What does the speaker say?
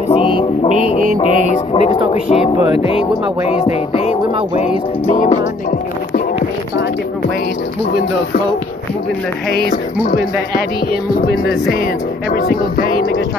See me in days, niggas talking shit, but they ain't with my ways, they ain't with my ways. Me and my niggas, yo, we getting paid 5 different ways. Moving the coke, moving the haze, moving the Addy, and moving the Xans. Every single day, niggas try.